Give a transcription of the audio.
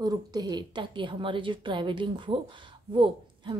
रुकते हैं, ताकि हमारे जो ट्रैवलिंग हो वो।